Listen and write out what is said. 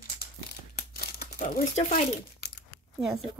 But we're still fighting. Yes, of